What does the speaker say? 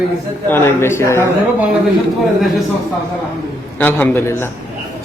অনেক বেশি হয়ে গেছে। তারপরে বাংলাদেশের পরে দেশে সস্তা আছে, আলহামদুলিল্লাহ। আলহামদুলিল্লাহ।